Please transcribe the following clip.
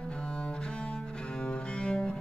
(no speech)